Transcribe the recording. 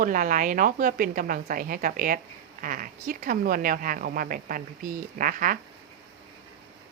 คนละไลค์เนาะเพื่อเป็นกำลังใจให้กับแอด คิดคำนวณแนวทางออกมาแบ่งปันพี่ๆนะคะ